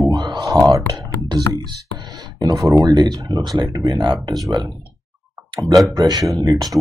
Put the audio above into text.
Heart disease. For old age, looks like to be an apt as well. Blood pressure leads to